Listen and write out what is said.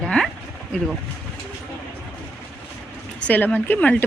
ఇదిగో. సో ఇలా మనకి మల్టీ.